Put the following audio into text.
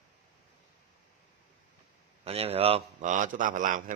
Anh em hiểu không? Đó, chúng ta phải làm theo.